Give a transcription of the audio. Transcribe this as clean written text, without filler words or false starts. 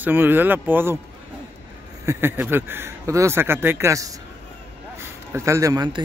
Se me olvidó el apodo. Otro de Zacatecas. Ahí está el diamante.